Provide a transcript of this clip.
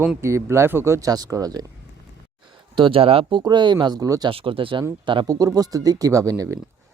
এবং কি ব্লাইফোকেও চাষ করা যায়। তো যারা পুকুরে এই মাছগুলো চাষ করতে চান তারা পুকুর প্রস্তুতি কিভাবে নেবেন?